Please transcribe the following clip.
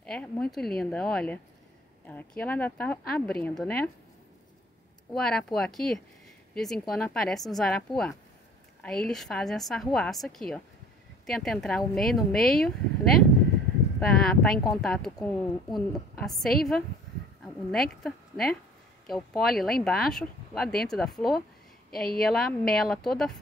É muito linda, olha. Aqui ela ainda tá abrindo, né? O arapuá aqui, de vez em quando aparece uns arapuá. Aí eles fazem essa ruaça aqui, ó. Tenta entrar o meio no meio, né? Pra tá em contato com a seiva, o néctar, né? Que é o pólen lá embaixo, lá dentro da flor. E aí ela mela toda a flor.